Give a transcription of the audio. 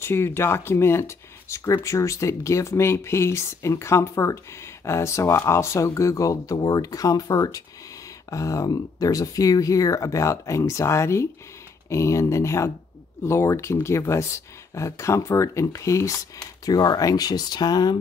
To document scriptures that give me peace and comfort. So I also Googled the word comfort. There's a few here about anxiety and then how Lord can give us comfort and peace through our anxious time.